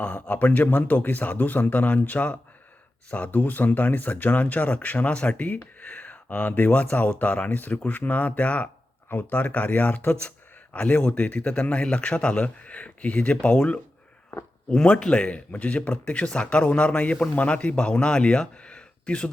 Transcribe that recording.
आपण जे म्हणतो की साधू संत आणि सज्जनांच्या रक्षणासाठी देवाचा अवतार आणि श्रीकृष्ण त्या अवतार कार्यार्थच आले होते. तिथं त्यांना हे लक्षात आलं की हे जे पाऊल उमटलं आहे, म्हणजे जे प्रत्यक्ष साकार होणार नाही आहे, पण मनात ही भावना आली आहे, ती सुद्धा.